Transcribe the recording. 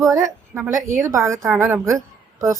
അതുപോലെ നമ്മൾ ഏത് ഭാഗത്താണോ നമുക്ക്.